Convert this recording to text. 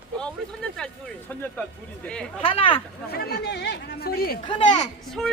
우리 손녀딸 둘. 손녀딸 둘인데. 하나. 소리. 크네.